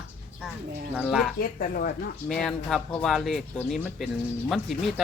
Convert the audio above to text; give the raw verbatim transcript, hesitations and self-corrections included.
ค่ะ นั่นล่ะ เจ็ดตลอดเนาะ แมนครับเพราะว่าเลขตัวนี้มันเป็นมันสิมี